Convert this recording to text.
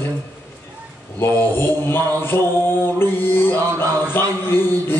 Allahumma sholli ala sayyidina.